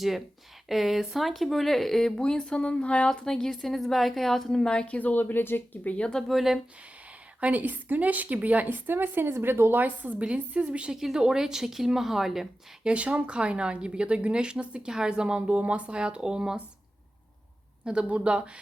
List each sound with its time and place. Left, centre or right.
0.7 s speech: centre; by 3.1 s left
3.2 s speech: centre
4.6 s speech: left
4.9 s speech: left
5.2 s speech: left
5.9 s speech: left
6.2 s speech: centre
7.4 s a woman's voice: right
9.7 s a woman's voice: right
10.2 s speech: right
10.9 s speech: centre
12.8 s speech: right
18.1 s speech: right